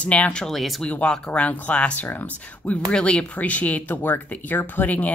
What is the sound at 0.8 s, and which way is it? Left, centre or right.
A woman's voice, left.